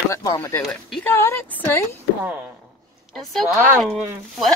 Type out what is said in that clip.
Let Mama do it. You got it, see? It's okay. Well,